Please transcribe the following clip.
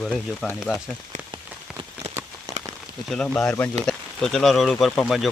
ભરાઈ ગયું પાણી પાસે. તો ચલો બહાર પણ જોતા, તો ચલો રોડ ઉપર પણ જો.